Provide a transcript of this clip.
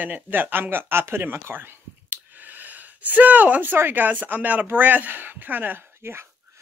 That I put in my car. So I'm sorry guys, I'm out of breath. Kind of, yeah.